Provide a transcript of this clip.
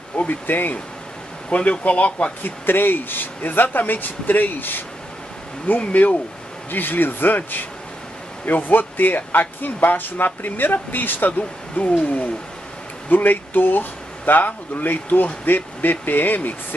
Obtenho, quando eu coloco aqui 3, exatamente 3, no meu deslizante, eu vou ter aqui embaixo, na primeira pista do leitor, tá? Do leitor de BPM, que